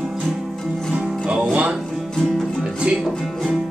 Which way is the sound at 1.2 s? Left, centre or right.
Right.